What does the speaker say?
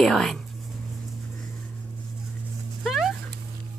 Doing? Huh?